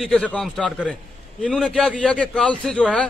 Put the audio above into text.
तरीके से काम स्टार्ट करें। इन्होंने क्या किया कि कल से जो है।